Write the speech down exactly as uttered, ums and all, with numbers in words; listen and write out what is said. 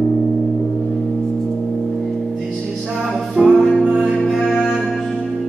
This is how I fight my battles.